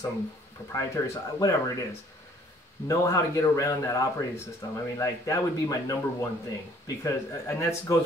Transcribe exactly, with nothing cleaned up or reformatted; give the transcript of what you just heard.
Some proprietary, whatever it is. Know how to get around that operating system. I mean, like, that would be my number one thing, because, and that goes